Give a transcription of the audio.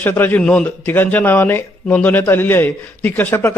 क्षेत्राची नोंद तिघांच्या नावाने नोंदवण्यात आलेली आहे. ती कशा प्रकारे?